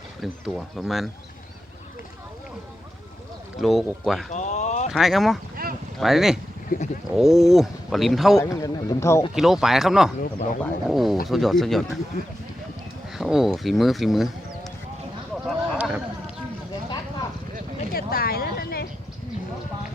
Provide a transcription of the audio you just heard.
หนึ่งตัวประมาณ โลกว่าๆ ทายกันมั้งไปนี่ โอ้ปลาลิมเท่า ลิมเท่า กิโลไปครับเนาะ โลไป โอ้สุดยอดสุดยอด โอ้ฝีมือฝีมือ ครับ มันจะตายแล้วนั่นเอง